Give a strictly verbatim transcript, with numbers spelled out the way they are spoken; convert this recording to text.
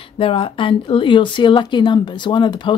There are, and you'll see lucky numbers. One of the